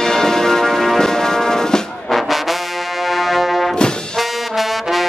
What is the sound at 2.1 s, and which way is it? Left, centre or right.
Brass instrument, centre.